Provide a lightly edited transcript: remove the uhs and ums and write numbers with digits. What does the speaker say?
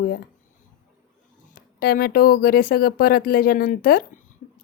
Tomato वगैरे सगळं परतल्याच्यानंतर.